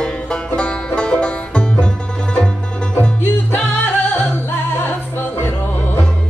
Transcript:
You've gotta laugh a little.